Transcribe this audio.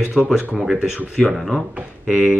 Esto pues como que te succiona, ¿no?